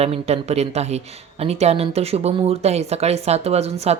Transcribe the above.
मिनिटांपर्यंत आहे आणि त्यानंतर शुभमुहूर्त आहे सकाळी 7 वाजून 7.